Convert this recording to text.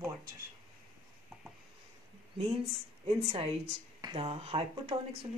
Water. Means inside the hypotonic solution.